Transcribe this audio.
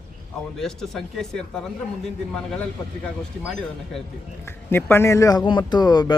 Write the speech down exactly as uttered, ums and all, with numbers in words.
ಆ ಒಂದು ಎಷ್ಟು ಸಂಖ್ಯೆ ಸೇರ್ತಾರಂದ್ರೆ ಮುಂದಿನ ದಿನಮಾನಗಳಲ್ಲಿ ಪತ್ರಿಕಾಗೋಷ್ಠಿ ಮಾಡಿ ಅದನ್ನು ಹೇಳ್ತೀವಿ. ನಿಪ್ಪಾಣಿಯಲ್ಲಿ ಹಾಗೂ ಮತ್ತು.